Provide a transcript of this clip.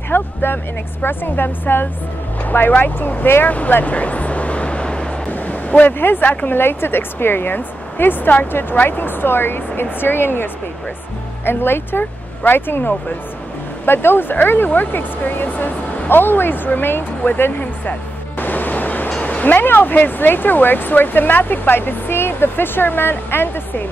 Helped them in expressing themselves by writing their letters. With his accumulated experience, he started writing stories in Syrian newspapers and later writing novels. But those early work experiences always remained within himself. Many of his later works were thematic by the sea, the fisherman, and the sailor.